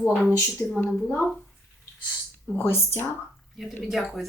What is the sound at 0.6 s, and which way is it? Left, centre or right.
Speech, centre.